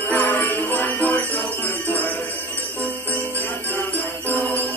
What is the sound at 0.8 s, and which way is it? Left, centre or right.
Music, left.